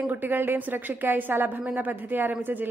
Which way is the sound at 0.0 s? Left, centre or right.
Right.